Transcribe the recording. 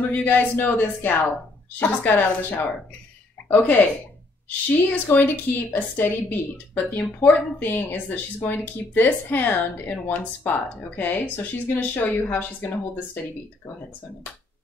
Of you guys know this gal. She just got out of the shower. Okay, she is going to keep a steady beat, but the important thing is that she's going to keep this hand in one spot, okay? So she's going to show you how she's going to hold the steady beat. Go ahead, Sonia.